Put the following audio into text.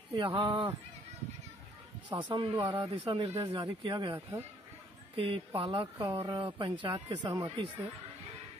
यहाँ शासन द्वारा दिशा निर्देश जारी किया गया था कि पालक और पंचायत के सहमति से।